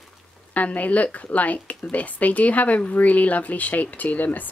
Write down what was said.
And they look like this. They do have a really lovely shape to them,